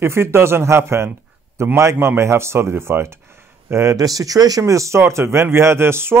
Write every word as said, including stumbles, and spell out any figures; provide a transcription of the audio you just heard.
If it doesn't happen, the magma may have solidified. Uh, the situation started when we had a swarm.